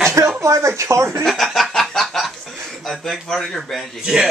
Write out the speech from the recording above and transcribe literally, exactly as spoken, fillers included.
Killed by the Cardi? I think part of your banshee. Yeah.